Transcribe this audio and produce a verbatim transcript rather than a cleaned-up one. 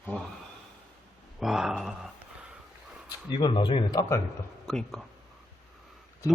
와. 와. 이건 나중에 내가 닦아야겠다. 그니까.